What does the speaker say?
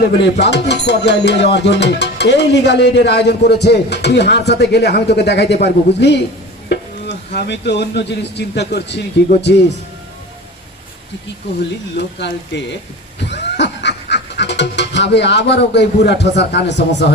লেভেলে প্রান্তিক পর্যায়ে নিয়ে যাওয়ার জন্য এই লিগাল এইডের আয়োজন করেছে। তুই হার সাথে গেলে আমি তোকে দেখাইতে পারবো, বুঝলি? আমি তো অন্য জিনিস চিন্তা করছি। কি করছিস? তুই কি কহলি, লোকাল ডেট? আমি আবার ওকে এই বুড়া ঠোসার কানে সমস্যা।